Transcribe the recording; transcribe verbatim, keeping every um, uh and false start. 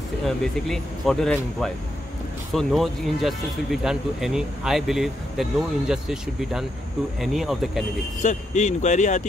Basically order and inquire. So no injustice will be done to any. I believe that no injustice should be done to any of the candidates. Sir, he inquiry आहा ती.